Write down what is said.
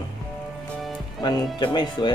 มันจะไม่สวย